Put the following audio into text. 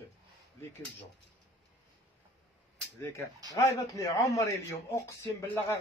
ليك الجو ليك غايبتني عمري اليوم، اقسم بالله.